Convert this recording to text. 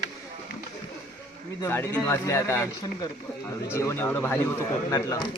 3:30 वाजले आता. जेवण एवढं भारी होतं कोकणातलं.